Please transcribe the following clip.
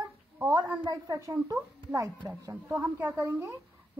All unlike fraction to like fraction. तो हम क्या करेंगे?